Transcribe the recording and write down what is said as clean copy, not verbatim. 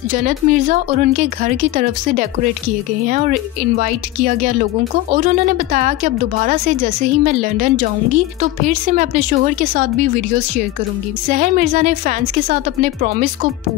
जन्नत मिर्ज़ा और उनके घर की तरफ से डेकोरेट किए गए हैं और इनवाइट किया गया लोगों को। और उन्होंने बताया कि अब दोबारा से जैसे ही मैं लंदन जाऊंगी तो फिर से मैं अपने शोहर के साथ भी वीडियोस शेयर करूंगी। सहर मिर्ज़ा ने फैंस के साथ अपने प्रॉमिस को